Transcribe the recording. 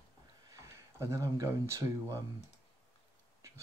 And then I'm going to just